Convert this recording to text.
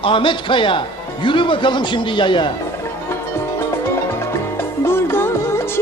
Ahmet Kaya, yürü bakalım şimdi yaya. Burada.